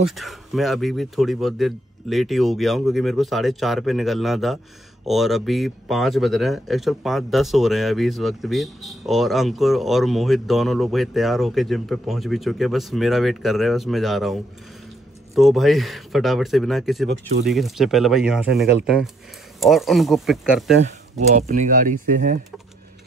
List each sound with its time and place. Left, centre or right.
0.1 s speech: centre
20.8 s speech: right